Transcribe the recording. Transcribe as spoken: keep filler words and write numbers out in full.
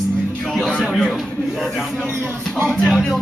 It's all downhill. It's all downhill. All downhill.